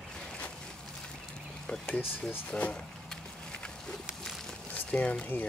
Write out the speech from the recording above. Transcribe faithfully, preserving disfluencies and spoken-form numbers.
But this is the stem here.